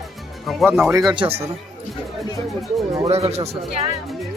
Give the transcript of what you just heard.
अपवाद नवरीकडचे असतं ना, नवऱ्याकडचे असतात.